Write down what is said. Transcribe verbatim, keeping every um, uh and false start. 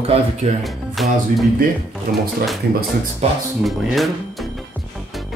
Cave que é vaso e bidê, para mostrar que tem bastante espaço no banheiro.